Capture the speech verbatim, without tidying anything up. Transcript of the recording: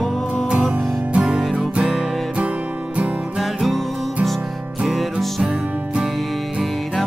Quiero ver una luz, quiero sentir.